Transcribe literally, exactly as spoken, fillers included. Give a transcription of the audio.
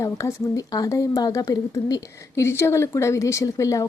అవకాశం ఉంది. ఆదాయం బాగా పెరుగుతుంది. నిరుద్యోగులకు కూడా విదేశాలకు వెళ్ళే.